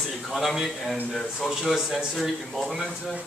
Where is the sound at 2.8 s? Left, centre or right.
Centre.